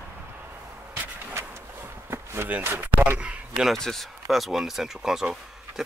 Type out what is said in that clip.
Moving into the front, you'll notice first one, the central console.